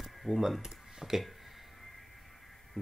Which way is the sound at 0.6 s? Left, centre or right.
Centre.